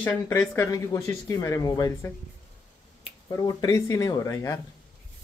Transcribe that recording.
Trace करने की कोशिश की मेरे मोबाइल से, पर वो ट्रेस ही नहीं हो रहा है यार।